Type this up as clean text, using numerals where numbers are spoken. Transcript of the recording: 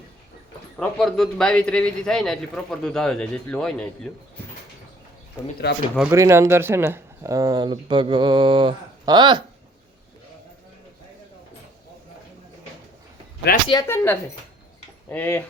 Proper દૂધ 22-23 થાય ને એટલે પ્રોપર દૂધ આવે છે, જેટલું હોય ને એટલું. તો મિત્રો, આપણી ભગરીના અંદર છે ને લગભગ, હા, રાશિ હતા ને નથી એ.